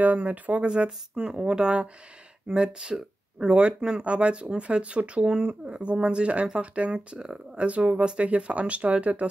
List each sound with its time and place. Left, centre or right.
0.0 s speech: right
0.7 s speech: right